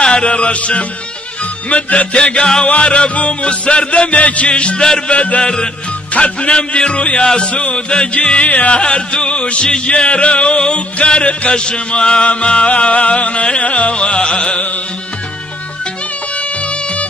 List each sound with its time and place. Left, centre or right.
0.0 s music: left
4.8 s music: centre
5.1 s music: left
5.4 s music: left
8.7 s music: left
16.3 s music: left